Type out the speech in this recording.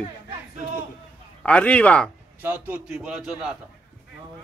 Arriva! Ciao a tutti, buona giornata.